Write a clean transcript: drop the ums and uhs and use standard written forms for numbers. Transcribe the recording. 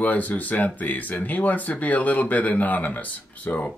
Was who sent these, and he wants to be a little bit anonymous. So.